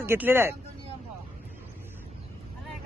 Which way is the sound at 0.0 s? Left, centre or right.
Centre.